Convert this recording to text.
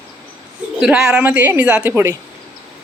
तू राहा आरामात ये, मी जाते पुढे.